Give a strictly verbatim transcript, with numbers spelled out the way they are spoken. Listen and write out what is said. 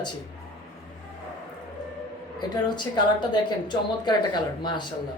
এটার হচ্ছে কালারটা দেখেন, চমৎকার একটা কালার, মাশাআল্লাহ।